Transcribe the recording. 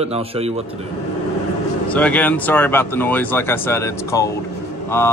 And I'll show you what to do. So again, sorry about the noise. Like I said, it's cold.